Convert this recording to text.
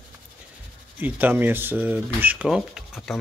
I tam jest biszkopt, a tam